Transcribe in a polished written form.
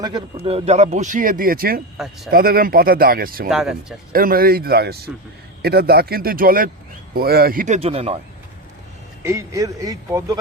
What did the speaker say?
অনেকের যারা বসিয়ে দিয়েছে তাদের এরকম পাতা দাগ এসছে, দাগ আসছে, আচ্ছা। এরকম এই দাগ এসছে। এটা দাগ কিন্তু জলের হিটের জন্য নয়। এই পদ্ম।